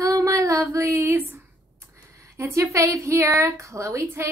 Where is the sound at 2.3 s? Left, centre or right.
Right.